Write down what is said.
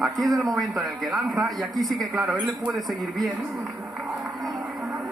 Aquí es el momento en el que lanza y aquí sí que, claro, él le puede seguir bien.